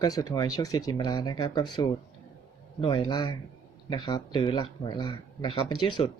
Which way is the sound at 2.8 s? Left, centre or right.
Centre.